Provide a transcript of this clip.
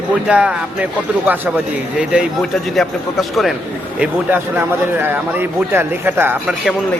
বইটা আপনি কতটুকু আশাবাদী যে এই বইটা যদি আপনি প্রকাশ করেন, এই বইটা আসলে আমার এই বইটা লেখাটা আপনার কেমন লেগেছে?